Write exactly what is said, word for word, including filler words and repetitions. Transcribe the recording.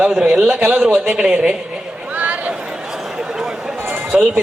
ಕಲಾವಿದ್ರು ಎಲ್ಲ ಕಲಾವಿದ್ರು ಒಂದೇ ಕಡೆ ಇರ್ರಿ ಸ್ವಲ್ಪ.